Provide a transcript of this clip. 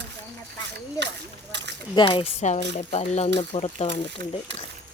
Guys, അവളുടെ പല്ലൊന്ന് പുറത്ത് വന്നിട്ടുണ്ട്.